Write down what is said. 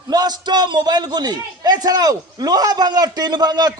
নষ্ট মোবাইলগুলি, এছাড়াও লোহা ভাঙা, টিন ভাঙা।